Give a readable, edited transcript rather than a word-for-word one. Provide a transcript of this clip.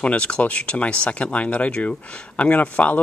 One is closer to my second line that I drew. I'm going to follow